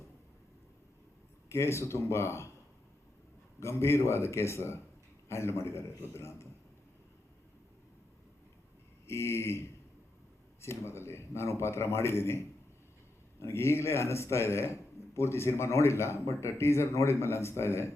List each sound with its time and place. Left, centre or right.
1.5 s a man's voice: left
3.6 s a man's voice: left
9.0 s a man's voice: left